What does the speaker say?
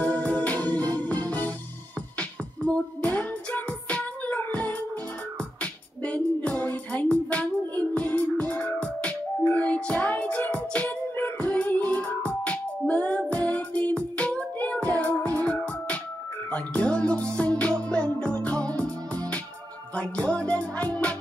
Một đêm trăng sáng lung linh, bên đồi thanh vắng im lìm, người trai chinh chiến biên thùy, mơ về tìm phút yêu đầu. Và nhớ lúc xanh bước bên đồi thông, và nhớ đến ánh mắt.